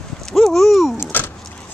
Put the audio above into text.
Woohoo!